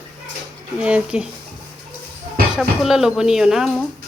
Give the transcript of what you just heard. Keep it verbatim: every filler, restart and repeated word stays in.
এই আর কি, সবগুলো লোভনীয় না আম্মু?